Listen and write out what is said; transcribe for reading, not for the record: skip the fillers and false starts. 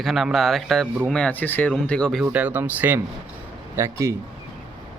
এখানে আমরা আরেকটা রুমে আছি, সেই রুম থেকেও ভিউটা একদম সেম, একই।